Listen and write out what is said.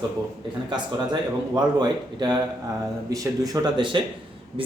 করব, এখানে কাজ করা যায় এবং ওয়ার্ল্ড ওয়াইড এটা বিশ্বের 200টা দেশে।